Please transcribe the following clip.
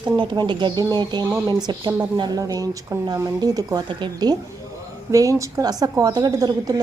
ఉన్నటువంటి గడ్డి మేటేమో మేము సెప్టెంబర్ నెలలో వేయించుకున్నామండి. ఇది కోతగడ్డి వేయించుకుని అసలు కోతగడ్డి దొరుకుతలేదు.